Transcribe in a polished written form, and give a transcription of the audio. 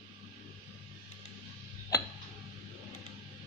(no speech)